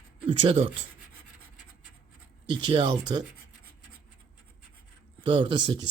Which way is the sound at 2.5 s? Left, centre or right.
Centre.